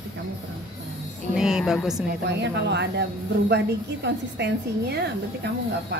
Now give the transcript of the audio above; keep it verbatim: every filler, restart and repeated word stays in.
Kamu kurang pas. Iya. Nih bagus nih teman-teman. Pokoknya kalau ada berubah dikit konsistensinya, berarti kamu nggak pas.